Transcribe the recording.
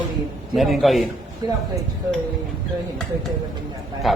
เนื้อดินเกาหลี ที่เราเคยเห็นเคยเจอกันเป็นอย่างไร ครับ